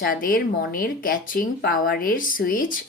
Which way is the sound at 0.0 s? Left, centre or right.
Left.